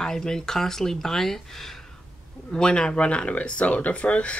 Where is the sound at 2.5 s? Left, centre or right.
Left.